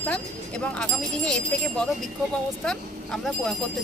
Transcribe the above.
এবং আগামী দিনে এর থেকে বড় বিক্ষোভ অবস্থান আমরা করতে।